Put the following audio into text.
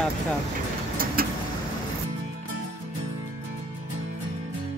ครับครับ